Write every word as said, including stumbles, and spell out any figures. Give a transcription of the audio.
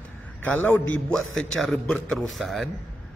Kalau dibuat secara berterusan.